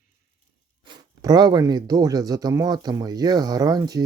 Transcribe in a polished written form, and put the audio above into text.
Правильний догляд за томатами є гарантією.